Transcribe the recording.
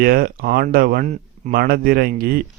ஆண்டவன் மனதிரங்கி.